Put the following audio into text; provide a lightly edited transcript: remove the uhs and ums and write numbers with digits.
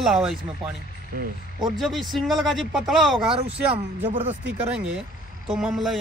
आवा इसमें पानी। और जब इस सिंगल का जब पतला होगा और उससे हम जबरदस्ती करेंगे तो मामला।